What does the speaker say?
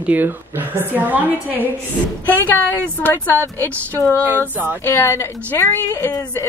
Do. See how long it takes. Hey guys, what's up? It's Jules. And Jerry is